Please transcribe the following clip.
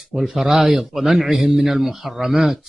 والفرائض ومنعهم من المحرمات.